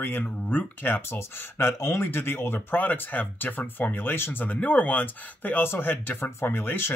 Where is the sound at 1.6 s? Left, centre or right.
Left.